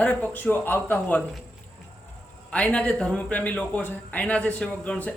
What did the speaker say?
પક્ષીઓ આવતા હોવાથી અહીંના જે ધર્મપ્રેમી લોકો છે, અહીંના જે સેવકગણ છે.